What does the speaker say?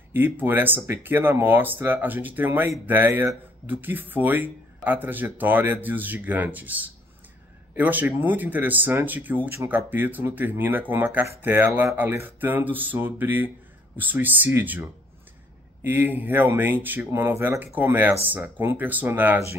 E por essa pequena amostra, a gente tem uma ideia do que foi a trajetória de Os Gigantes. Eu achei muito interessante que o último capítulo termina com uma cartela alertando sobre o suicídio. E realmente uma novela que começa com um personagem